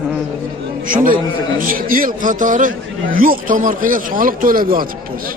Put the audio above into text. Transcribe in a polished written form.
Shunday el qatori yo'q tomorqaga soliq to'lab yotibmiz.